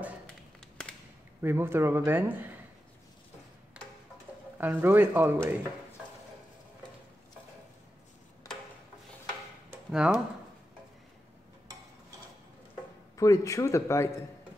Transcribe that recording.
Remove the rubber band. Unroll it all the way. Now, put it through the bite.